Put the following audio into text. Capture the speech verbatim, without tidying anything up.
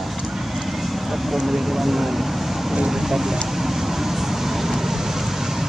At bumalik naman. Tabla.